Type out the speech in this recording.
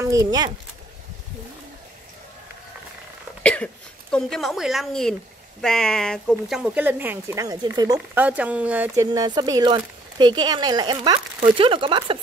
15.000 nhá. Cùng cái mẫu 15.000 và cùng trong một cái link hàng chị đăng ở trên Facebook, trên Shopee luôn. Thì cái em này là em bắp, hồi trước là có bắp sập.